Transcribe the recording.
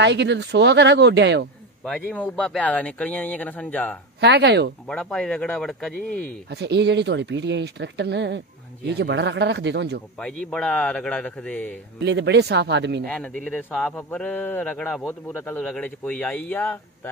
आई कि सोआ करा गोड्डेआं यो? भाई जी, मूबा भ्यागा निकलियां दियां कन्नै संझा। है क्या यो? बड़ा भारी रगड़ा बड़का जी। अच्छा, एह् जेह्ड़े थुआढ़े पीटीआई इंस्ट्रक्टर न, एह् क्या बड़ा रगड़ा रखदे तुहां जो? ओ भाई जी, बड़ा रगड़ा रखदे। दिलै दे बड़े साफ आदमी न। हैन दिलै दे साफ, पर रगड़ा बहुत बुरा, तैलूं रगड़े च कोई आई जा तां।